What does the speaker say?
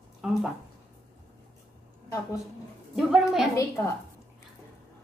Ano pa? Tapos, Di ba parang may mantika?